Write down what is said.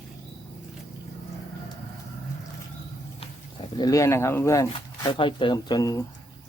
ใส่ไปเรื่อยๆนะครับเพื่อนๆค่อยๆเติมจน